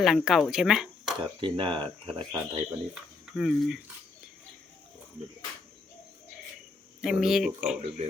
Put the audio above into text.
หลังเก่าใช่ไหม ครับที่หน้าธนาคารไทยพาณิชย์ อืม ไม่มี รูปเก่าเดิมๆ